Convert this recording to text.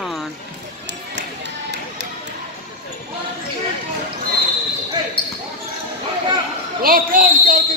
On. Block out, you gotta get.